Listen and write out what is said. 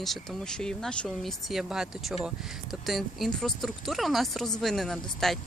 Тому що і в нашому місті є багато чого. Тобто інфраструктура у нас розвинена достатньо.